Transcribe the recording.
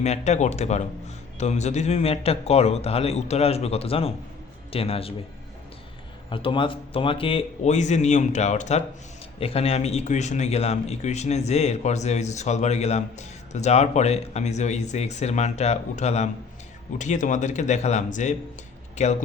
ম্যাথটা করতে পারো। তো যদি তুমি ম্যাথটা করো তাহলে উত্তর আসবে কত জানো? 10 আসবে। আর তোমাকে ওই যে নিয়মটা, অর্থাৎ এখানে আমি ইকুয়েশনে গেলাম, ইকুয়েশনে যেয়ে এরপর যে ওই যে সলভারে গেলাম, তো যাওয়ার পরে আমি যে ওই যে এক্সের মানটা উঠালাম, উঠিয়ে তোমাদেরকে দেখালাম যে।